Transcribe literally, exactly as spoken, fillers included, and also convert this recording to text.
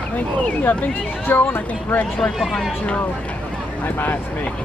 I think, yeah, I think Joe, and I think Greg's right behind Joe. Hi, Ma, it's me.